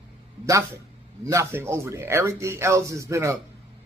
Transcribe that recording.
Nothing. Nothing over there. Everything else has been a